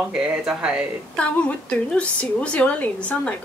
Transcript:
嘅，就係。但係會唔會短咗少少咧？連身嚟？